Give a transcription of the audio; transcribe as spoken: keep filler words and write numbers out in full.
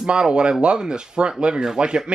Model, what I love in this front living room, like it.